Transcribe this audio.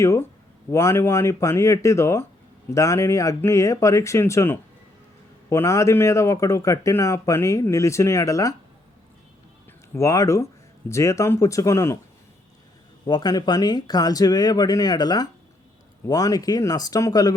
వాని వాని పని ఎట్టిదో దానిని అగ్నియే పరీక్షించును. పునాది మీద ఒకడు కట్టిన పని నిలిచిన ఎడల వాడు జీతం పుచ్చుకొనును. ఒకని పని కాల్చివేయబడిన ఎడల వానికి నష్టము కలుగును.